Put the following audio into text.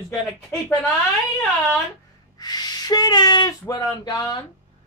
Going to keep an eye on shitters when I'm gone.